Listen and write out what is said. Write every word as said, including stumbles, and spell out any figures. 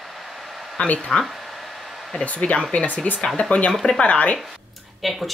A metà. Adesso vediamo appena si riscalda, poi andiamo a preparare. Eccoci.